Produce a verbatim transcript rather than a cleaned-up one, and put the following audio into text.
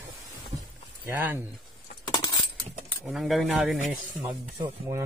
Yan. Unang gawin natin is magsuot muna.